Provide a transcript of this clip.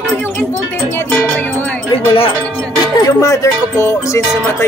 Po yung involvement niya dito ngayon? Ay, wala. Yung mother ko po, since namatay